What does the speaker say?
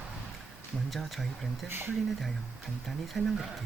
먼저 저희 브랜드 콜린에 대하여 간단히 설명드릴게요.